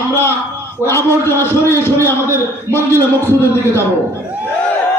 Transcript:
আমরা ওই আবর্জনা সরিয়ে সরিয়ে আমাদের মঞ্জিলে মকসুদের দিকে যাব।